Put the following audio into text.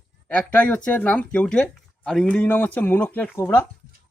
একটাই হচ্ছে নাম কেউটে, আর ইংরেজি নাম হচ্ছে মনোক্লেট কোবরা।